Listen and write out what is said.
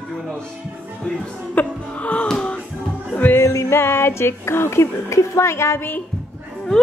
Doing those leaps. Really magic. Go, keep flying, Abby.